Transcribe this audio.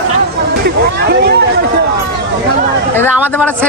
এই যে আমাদের পাড়ার।